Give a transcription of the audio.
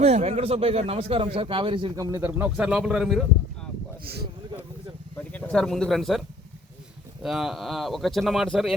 వెంకట సుబ్బయ్య గారు నమస్కారం sir. Kaveri seed company తరఫున ఒకసారి లోపల రారు మీరు, ఒకసారి ముందుకు రండి సార్. ఒక చిన్న మాట సార్.